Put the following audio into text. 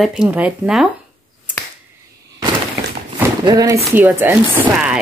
Wrapping right now. We're gonna see what's inside.